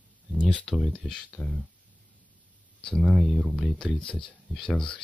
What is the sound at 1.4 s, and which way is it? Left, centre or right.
Speech, left.